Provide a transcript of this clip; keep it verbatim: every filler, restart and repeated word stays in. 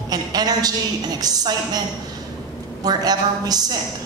And energy and excitement wherever we sit.